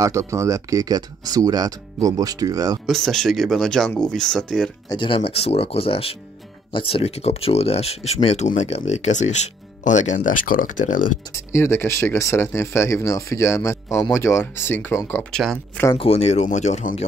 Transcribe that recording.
Ártatlan lepkéket, szúrát gombos tűvel. Összességében a Django visszatér egy remek szórakozás, nagyszerű kikapcsolódás és méltó megemlékezés a legendás karakter előtt. Érdekességre szeretném felhívni a figyelmet a magyar szinkron kapcsán. Franco Nero magyar hangja.